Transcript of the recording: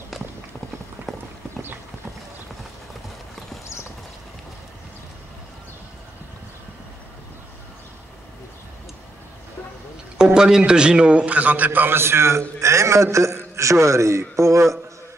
Opaline de Gino, présenté par monsieur Ahmed Jouhari pour.